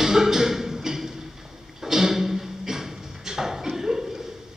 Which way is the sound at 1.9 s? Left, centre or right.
Centre.